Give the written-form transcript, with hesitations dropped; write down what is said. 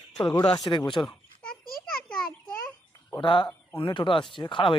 চলো গরুটা আসছে, দেখবো, চলো। ওটা অন্য টোটো আসছে, খারাপ হয়ে।